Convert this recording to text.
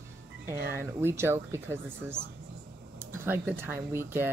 And we joke because this is like the time we get.